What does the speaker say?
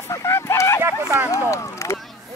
Jaco tanto!